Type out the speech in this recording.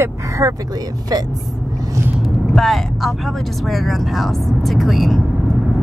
It perfectly, it fits. But I'll probably just wear it around the house to clean.